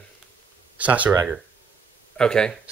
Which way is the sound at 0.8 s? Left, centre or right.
Right.